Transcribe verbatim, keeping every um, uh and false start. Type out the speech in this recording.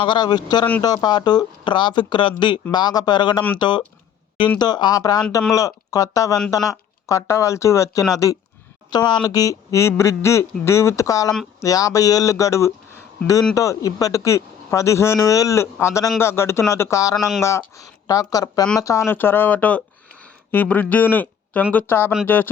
నగర విస్తరణతో పాటు ట్రాఫిక్ రద్దీ బాగా పెరగడంతో దీంతో ఆ ప్రాంతంలో కొత్త వంతెన కట్టవలసి వచ్చినది. వాస్తవానికి ఈ బ్రిడ్జి జీవితకాలం యాభై ఏళ్ళు గడువు. దీంతో ఇప్పటికి పదిహేను ఏళ్ళు అదనంగా గడిచినది కారణంగా డాక్టర్ పెమ్మసాని చొరవతో ఈ బ్రిడ్జిని శంకుస్థాపన చేసి.